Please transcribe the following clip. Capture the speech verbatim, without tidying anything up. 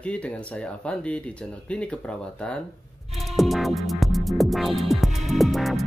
Dengan saya Avandi di channel Klinik Keperawatan.